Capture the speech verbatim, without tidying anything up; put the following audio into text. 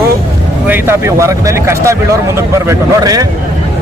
ರೈತಾಪಿ ವರ್ಗದಲ್ಲಿ ಕಷ್ಟ ಬೀಳೋರು ಮುಂದಕ್ಕೆ ಬರಬೇಕು ನೋಡ್ರಿ.